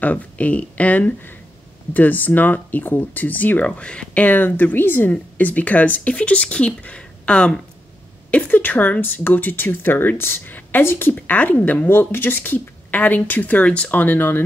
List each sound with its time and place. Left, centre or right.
0.0 s speech: left
8.5 s speech: left